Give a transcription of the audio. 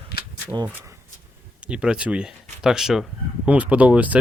О, і працює. Так що, кому сподобалось це.